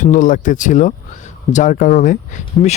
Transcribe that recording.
সুন্দর লাগতেছিল, যার কারণে।